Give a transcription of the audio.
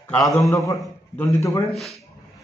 কারাদণ্ড দণ্ডিত করেন।